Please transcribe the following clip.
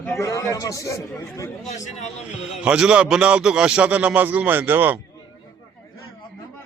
Hacılar bunaldık, aşağıda namaz kılmayın, devam.